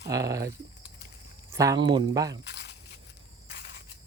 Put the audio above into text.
ฟางหมุนบ้าง